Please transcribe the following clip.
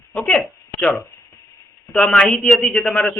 Okay, ચલો, તો આ માહિતી હતી જે તમારા.